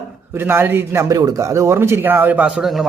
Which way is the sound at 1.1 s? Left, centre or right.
Right.